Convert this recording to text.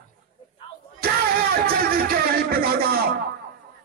क्या हुआ, जल्दी क्यों नहीं बताता?